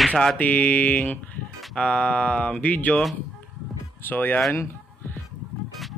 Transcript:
Sa ating video. So yan.